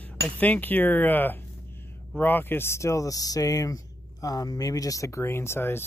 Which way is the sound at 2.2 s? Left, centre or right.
Left.